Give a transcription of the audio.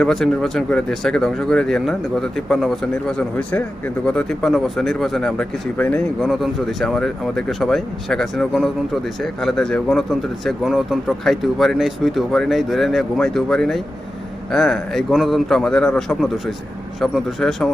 নির্বাচন নির্বাচন করে দেশটাকে ধ্বংস করে দিয়েন না। গত 53 বছর নির্বাচন হয়েছে, কিন্তু গত 53 বছর নির্বাচনে আমরা কিছুই পাই নাই। গণতন্ত্র দিছে আমাদেরকে সবাই, শেখ হাসিনাও গণতন্ত্র দিছে, খালেদা জিয়াও গণতন্ত্র দিছে। গণতন্ত্র খাইতেও পারি নাই, শুইতেও পারি নাই, ধরে নিয়ে ঘুমাইতেও পারি নাই। হ্যাঁ, এই গণতন্ত্র আমাদের আরও স্বপ্ন দোষ হয়েছে, স্বপ্ন দোষ হয়ে।